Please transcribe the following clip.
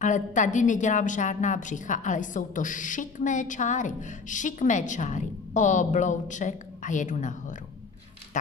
Ale tady nedělám žádná břicha, ale jsou to šikmé čáry. Šikmé čáry, oblouček a jedu nahoru.